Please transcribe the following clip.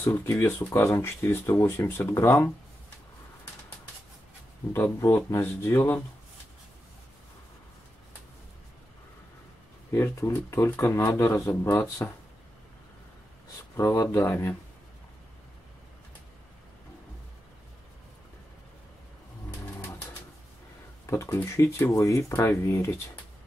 Ссылки вес указан 480 грамм. Добротно сделан. Теперь только надо разобраться с проводами. Вот. Подключить его и проверить.